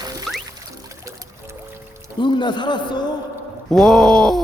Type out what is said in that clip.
응, 나 살았어. 와.